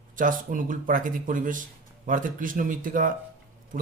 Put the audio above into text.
চাষ অনুকূল প্রাকৃতিক পরিবেশ। ভারতের কৃষ্ণ মৃত্তিকা।